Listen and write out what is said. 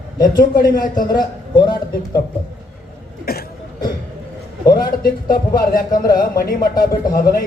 ಹೆಚ್ಚು ಕಡಿಮೆ ಆಯ್ತಂದ್ರ ಹೋರಾಟ ದಿಕ್ಕು ತಪ್ಪ, ಹೋರಾಟ ದಿಕ್ಕು ತಪ್ಪಬಾರ್ದು. ಯಾಕಂದ್ರ ಮನಿ ಮಠ ಬಿಟ್ಟು 15.